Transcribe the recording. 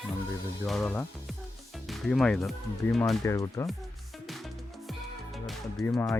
ನಮ್ಮದು ಇದು ಜೋಳದ ಹೊಲ. ಭೀಮಾ, ಇದು ಭೀಮಾ ಅಂತ ಹೇಳ್ಬಿಟ್ಟು. ಇವತ್ತು ಭೀಮಾ.